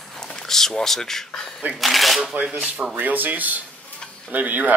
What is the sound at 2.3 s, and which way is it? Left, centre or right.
Speech, right.